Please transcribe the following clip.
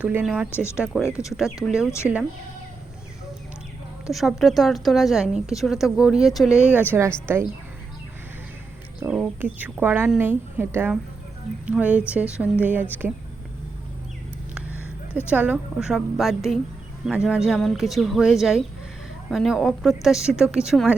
তুলে নেওয়ার চেষ্টা করে কিছুটা তুলেও ছিলাম। তো সবটা তো আর তোলা যায়নি, কিছুটা তো গড়িয়ে চলেই গেছে রাস্তায়। তো কিছু করার নেই, এটা হয়েছে সন্ধেয় আজকে। তো চলো ওসব বাদ দিই, মাঝে মাঝে এমন কিছু হয়ে যায়, মানে অপ্রত্যাশিত কিছু।